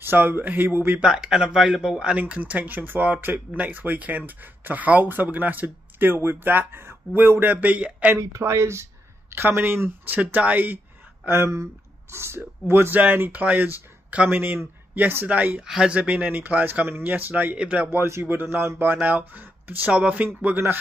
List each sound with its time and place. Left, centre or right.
0.0 s speech: right
1.0 s speech: centre
8.2 s speech: right
11.2 s speech: right; by 16.0 s centre
16.0 s speech: centre
17.8 s speech: right; by 20.2 s centre
20.4 s speech: right